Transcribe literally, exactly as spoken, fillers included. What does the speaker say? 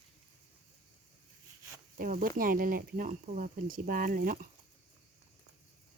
แต่ว่าเบิดใหญ่เลยแหละพี่น้องเพราะว่าเพิ่นสิบานเลยเนาะ